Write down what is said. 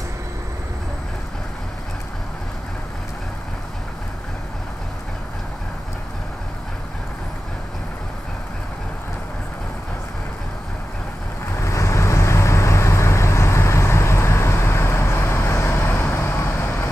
(no speech)